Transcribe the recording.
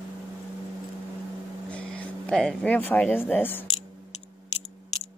But the real part is this.